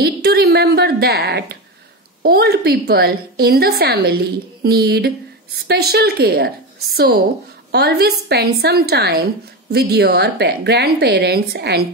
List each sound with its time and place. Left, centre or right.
0.0 s a woman's voice: right